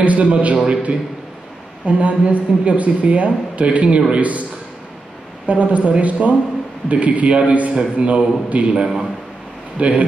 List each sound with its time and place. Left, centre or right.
0.0 s a woman's voice: right
1.9 s a woman's voice: right
5.5 s a woman's voice: right
8.7 s a man's voice: centre
9.8 s a woman's voice: right